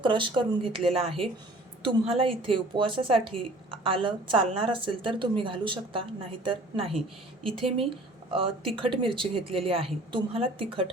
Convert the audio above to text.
Crush करून घेतलेला आहे. तुम्हाला इथे उपवासासाठी आलं चालणार असेल तर तुम्ही घालू शकता, नाहीतर नाही. इथे मी तिखट मिरची घेतलेली आहे. तुम्हाला तिखट